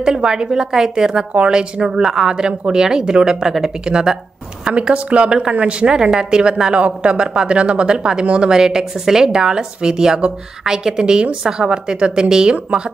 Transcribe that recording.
വഴിവിളക്കായി തീർന്ന കോളേജിനോടുള്ള ആദരം കൂടിയാണ് ഇതിലൂടെ പ്രകടിപ്പിക്കുന്നത്. അമിക്കസ് ഗ്ലോബൽ കൺവെൻഷന് 2024 ഒക്ടോബർ 11 മുതൽ 13 വരെ ടെക്സസിലെ ഡാളസ് വേദിയാകും. ഐക്യത്തിന്റെയും സഹവർത്തിത്വത്തിന്റെയും.